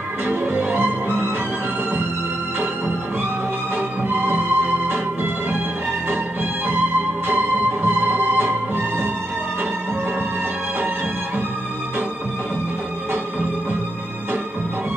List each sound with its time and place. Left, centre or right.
0.3 s music: right
3.7 s music: right
7.2 s music: right